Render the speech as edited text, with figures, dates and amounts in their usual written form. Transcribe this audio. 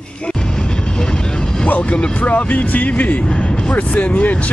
Welcome to Pravi TV. We're sitting here in